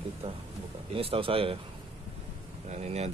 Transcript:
Kita buka. Ini setahu saya ya. Dan ini ada.